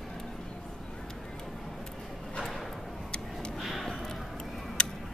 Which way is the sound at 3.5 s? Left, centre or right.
Centre.